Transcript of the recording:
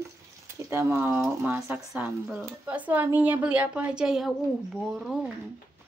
Kita mau masak sambal. Pak suaminya beli apa aja ya? Borong.